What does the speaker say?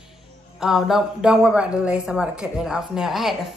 Don't worry about the lace. I'm about to cut that off now. I had to